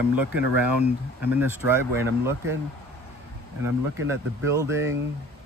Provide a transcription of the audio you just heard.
I'm looking around, I'm in this driveway and I'm looking at the building.